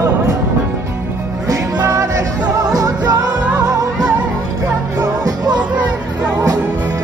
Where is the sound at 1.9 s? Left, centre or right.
Right.